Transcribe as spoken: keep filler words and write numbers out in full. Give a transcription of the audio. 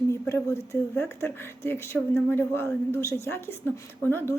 Її переводити в вектор, то якщо ви намалювали не дуже якісно, воно дуже.